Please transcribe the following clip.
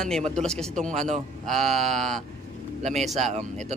Eh, madulas kasi itong ano, lamesa. Ito.